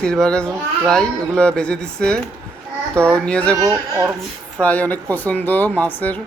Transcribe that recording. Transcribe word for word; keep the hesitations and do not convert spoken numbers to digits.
Silver fry এগুলো ভেজে দিচ্ছে, তো নিয়ে যাব। ওর ফ্রাই অনেক পছন্দ মাছের।